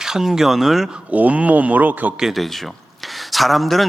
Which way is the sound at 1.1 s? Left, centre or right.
Right.